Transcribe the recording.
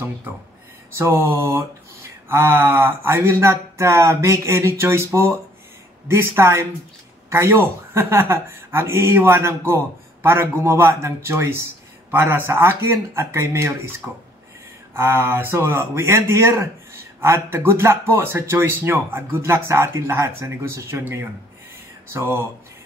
To. So, I will not make any choice po. This time, kayo ang iiwanan ko para gumawa ng choice para sa akin at kay Mayor Isko. So, we end here at good luck po sa choice nyo at good luck sa atin lahat sa negosasyon ngayon. So,